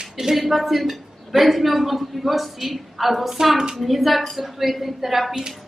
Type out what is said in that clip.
Jeżeli pacjent będzie miał wątpliwości albo sam nie zaakceptuje tej terapii,